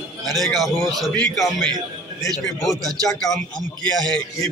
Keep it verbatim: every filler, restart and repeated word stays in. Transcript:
नरेगा हो, सभी काम में देश में बहुत अच्छा काम हम किया है। ये।